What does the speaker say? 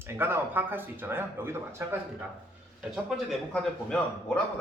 엔간하면 파악할 수 있잖아요. 여기도 마찬가지입니다. 네, 첫 번째 네모칸을 보면 뭐라고